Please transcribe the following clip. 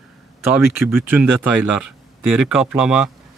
Tabii ki bütün detaylar deri kaplama.